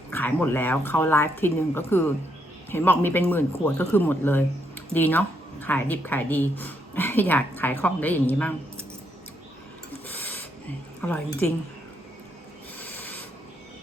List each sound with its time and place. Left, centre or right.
0.1 s speech: centre
10.1 s a sound: centre
11.0 s speech: centre
12.8 s owl: centre